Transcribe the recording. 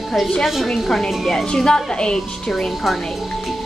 Because she hasn't reincarnated yet. She's not the age to reincarnate.